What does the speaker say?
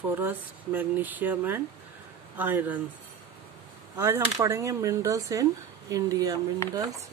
Phosphorus, magnesium and iron. आज हम पढ़ेंगे minerals in India. Minerals.